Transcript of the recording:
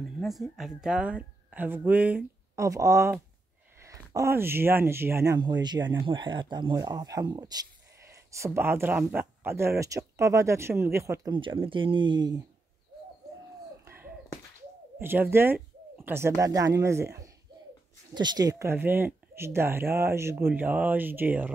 Min mezê ev dar, ev gul, ev av. Av jiyan e, jiyana em hoye, jiyana em hoye, heyata em hoye, av hemû tişt. Sib adiran ve qedere çi qeva da çim nigê xwe dikim cemidênî. Ev der qeseba danî mezê. Tiştê kevin ji dara, ji gula, ji cêra.